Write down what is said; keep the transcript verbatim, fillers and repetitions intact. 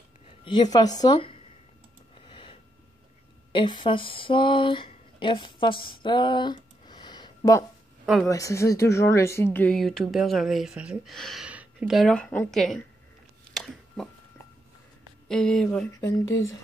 J'efface ça. Efface ça. Efface ça. Bon. Oh bah, ça c'est toujours le site de youtubeur, j'avais effacé tout à l'heure. Ok. Bon. Et ouais, vingt-deux.